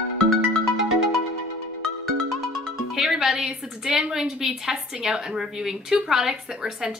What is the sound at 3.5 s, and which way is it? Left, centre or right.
A woman's voice, centre.